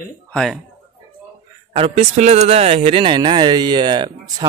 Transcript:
হয়। আৰু পিছফালে দাদা হেৰি নাই না, এই?